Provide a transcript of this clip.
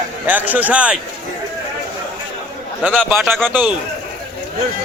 160। দাদা বাটা কত?